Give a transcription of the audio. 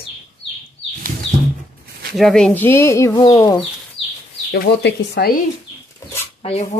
Já vendi e eu vou ter que sair. Aí eu vou.